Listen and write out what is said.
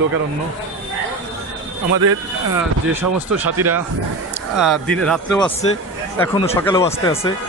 লোকারণ্য। আমাদের যে সমস্ত সাথীরা দিনে রাত্রেও আসছে, এখনও সকালেও আসতে আছে।